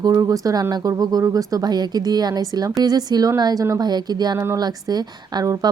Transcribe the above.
গরুর গোস্ত রান্না করব। গরুর গোস্ত ভাইয়াকে দিয়ে আনাইছিলাম, ফ্রিজে ছিল না, এই জন্য ভাইয়াকে দিয়ে আনানো লাগছে। আর ওর।